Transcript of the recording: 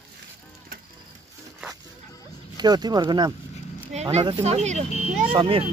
के हो तिमीहरूको नाम? भन त तिम्रो। समीर।